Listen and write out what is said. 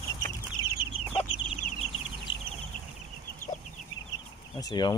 Adesso io.